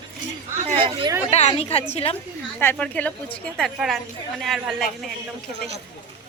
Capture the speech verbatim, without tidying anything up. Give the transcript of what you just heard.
হ্যাঁ, ওটা আমি খাচ্ছিলাম, তারপর খেলো পুচকে, তারপর আমি, মানে আর ভাল লাগে না একদম খেতে।